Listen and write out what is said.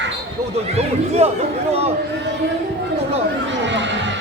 너무, 민우야, 너무 내려와. 좀 더 올라가. 좀 더 올라가.